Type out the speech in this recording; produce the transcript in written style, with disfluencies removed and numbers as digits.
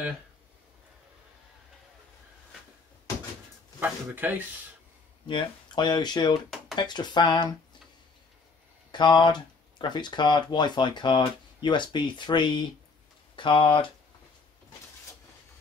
Back of the case. Yeah, IO shield, extra fan, card, graphics card, Wi-Fi card, USB 3 card.